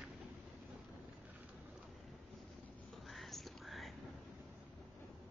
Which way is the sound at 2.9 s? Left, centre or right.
Centre.